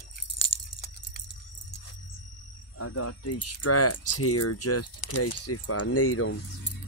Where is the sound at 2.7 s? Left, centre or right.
Left.